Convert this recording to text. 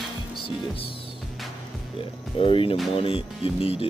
You see this? Yeah, early in the morning, you need it.